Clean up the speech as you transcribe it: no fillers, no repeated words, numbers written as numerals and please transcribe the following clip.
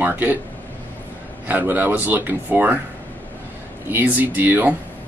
Market. Had what I was looking for. Easy deal.